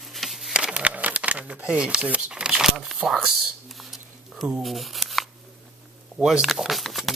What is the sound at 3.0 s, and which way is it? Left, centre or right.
Speech, centre.